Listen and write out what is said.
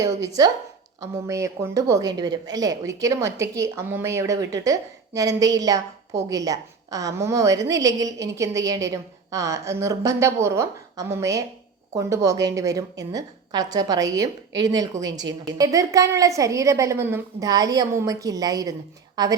ഉപയോഗിച്ച് അമ്മുമ്മയെ കൊണ്ടുപോകേണ്ടി വരും, അല്ലേ? ഒരിക്കലും ഒറ്റയ്ക്ക് അമ്മുമ്മയെ ഇവിടെ വിട്ടിട്ട് ഞാൻ എന്ത് ചെയ്യില്ല, പോകില്ല. അമ്മുമ്മ വരുന്നില്ലെങ്കിൽ എനിക്ക് എന്ത് ചെയ്യേണ്ടി വരും? നിർബന്ധപൂർവം അമ്മുമ്മയെ കൊണ്ടുപോകേണ്ടി വരും എന്ന് കളക്ടർ പറയുകയും എഴുന്നേൽക്കുകയും ചെയ്യുന്നു. എതിർക്കാനുള്ള ശരീരബലമൊന്നും ഡാലി അമ്മൂമ്മയ്ക്കില്ലായിരുന്നു. അവരെ.